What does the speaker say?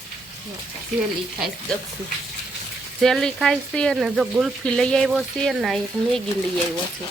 Jelly ખાઈશ દક્ષુ, jelly ખાય છે. અને જો ગુલ્ફી લઈ આવ્યો છે અને એક મેગી લઈ આવ્યો છે.